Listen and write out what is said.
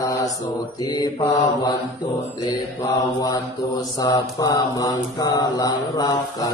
sotthī bhavantu te. Bhavatu sabbamaṅgalaṃ, rakkhantu